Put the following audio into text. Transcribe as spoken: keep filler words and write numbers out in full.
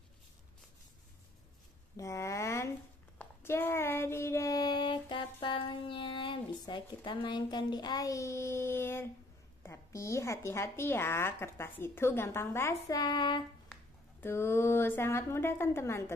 Dan jadi deh kapalnya, bisa kita mainkan di air. Tapi hati-hati ya, kertas itu gampang basah. Tuh, sangat mudah kan teman-teman.